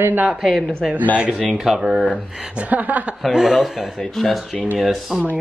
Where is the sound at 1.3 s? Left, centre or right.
Centre.